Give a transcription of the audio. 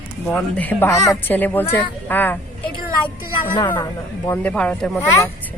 বন্দে বা আমার ছেলে বলছে, হ্যাঁ। এটা লাইটটা জ্বালাবো। না না না, বন্দে ভারতের মতো লাগছে।